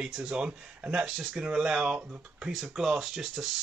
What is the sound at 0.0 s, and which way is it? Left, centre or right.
Speech, centre.